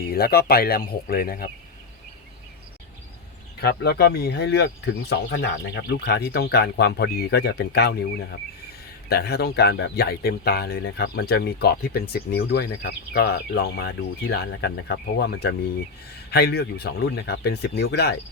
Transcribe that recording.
แล้วก็ไปแรม 6 เลยนะครับ ครับแล้วก็มีให้เลือกถึง 2 ขนาดนะครับ ลูกค้าที่ต้องการความพอดีก็จะเป็น 9 นิ้วนะครับ แต่ถ้าต้องการแบบใหญ่เต็มตาเลยนะครับ มันจะมีกรอบที่เป็น 10 นิ้วด้วยนะครับ ก็ลองมาดูที่ร้านแล้วกันนะครับ เพราะว่ามันจะมีให้เลือกอยู่ 2 รุ่นนะครับ เป็น 10 นิ้วก็ได้